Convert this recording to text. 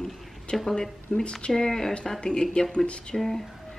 Chocolate mixture or sa ating egg yolk mixture.